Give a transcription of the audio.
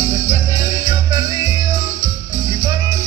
Después el niño perdido y por